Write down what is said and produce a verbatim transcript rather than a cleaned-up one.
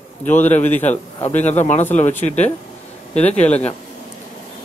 ஜோதிட விதிகள் அப்படிங்கிறத மனசில் வச்சுக்கிட்டு இதை கேளுங்க.